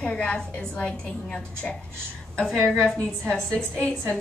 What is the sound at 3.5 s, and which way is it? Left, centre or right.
Speech, left.